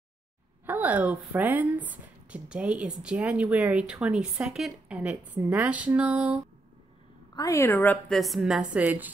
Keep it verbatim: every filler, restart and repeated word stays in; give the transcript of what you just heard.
Hello, friends. Today is January twenty-second, and it's National... I interrupt this message.